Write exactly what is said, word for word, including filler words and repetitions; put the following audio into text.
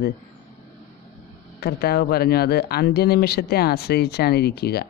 കർത്താവ് പറഞ്ഞു, അത് അന്ത്യനിമിഷത്തെ ആശ്രയിച്ചാണിരിക്കുക.